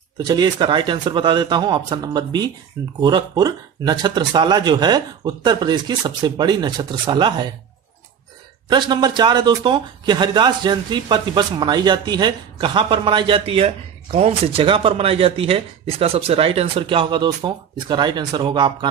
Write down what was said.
तो चलिए इसका राइट आंसर बता देता हूं, option number B Gorakhpur नक्षत्रशाला जो है उत्तर प्रदेश की सबसे बड़ी नक्षत्रशाला है। प्रश्न नंबर 4 है दोस्तों कि हरिदास जयंती प्रतिवर्ष मनाई जाती है, कहां पर मनाई जाती है, कौन से जगह पर मनाई जाती है? इसका सबसे राइट आंसर क्या होगा दोस्तों? इसका राइट आंसर होगा आपका